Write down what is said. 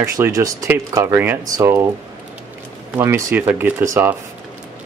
Actually just tape covering it, so let me see if I get this off.